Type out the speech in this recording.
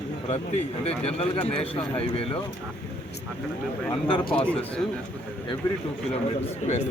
ప్రతి అంటే జనరల్గా నేషనల్ హైవేలో under passes every 2 kilometres వేస్తారు.